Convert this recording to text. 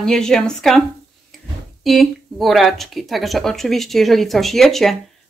Nieziemska i buraczki. Także oczywiście, jeżeli coś jecie,